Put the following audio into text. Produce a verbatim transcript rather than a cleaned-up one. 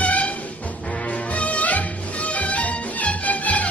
(no speech)